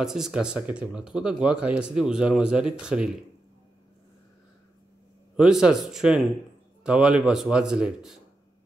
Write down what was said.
რაღაცის გასაკეთებლად, ხო, და გვაქვს აი ასეთი უზარმაზარი თხრილი. როდესაც ჩვენ დავალებას ვაძლევთ.